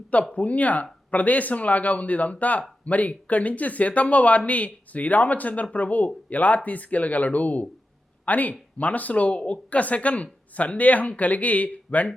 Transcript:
ఇంత పుణ్య ప్రదేశంలాగా ఉంది ఇదంతా, మరి ఇక్కడి నుంచి సీతమ్మ వారిని శ్రీరామచంద్ర ప్రభు ఎలా తీసుకెళ్ళగలడు అని మనసులో ఒక్క సెకండ్ సందేహం కలిగి వెంటనే.